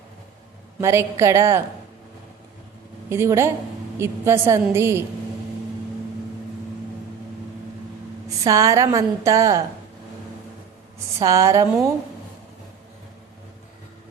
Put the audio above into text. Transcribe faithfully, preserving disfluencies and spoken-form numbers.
మరెక్కడ. ఇది కూడా ఇత్వసంధి. సారమంతా, సారము.